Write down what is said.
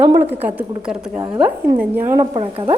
நம்மளுக்கு கற்றுக் கொடுக்கறதுக்காக தான் இந்த ஞானப்பழ கதை.